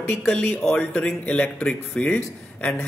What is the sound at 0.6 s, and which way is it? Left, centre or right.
A man's voice, centre.